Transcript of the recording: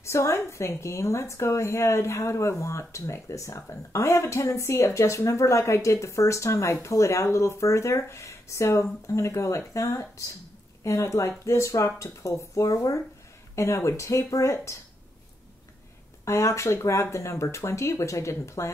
So I'm thinking, let's go ahead. How do I want to make this happen? I have a tendency of just, remember like I did the first time, I pull it out a little further. So I'm going to go like that. And I'd like this rock to pull forward, and I would taper it. I actually grabbed the number 20, which I didn't plan.